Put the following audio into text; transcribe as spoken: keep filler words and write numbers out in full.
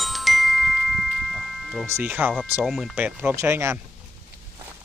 โรงสีข้าวครับสองหมื่นแปดพันพร้อมใช้งาน